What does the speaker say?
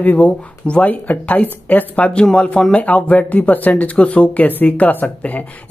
Vivo Y28s 5G mobile phone में आप battery percentage को शो कैसे करा सकते हैं।